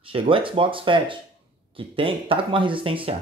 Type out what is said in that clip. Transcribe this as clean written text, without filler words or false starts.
Chegou o Xbox Fat, que tá com uma resistência.